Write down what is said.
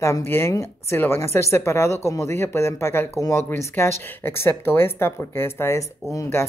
También, si lo van a hacer separado, como dije, pueden pagar con Walgreens Cash, excepto esta, porque esta es un gasto.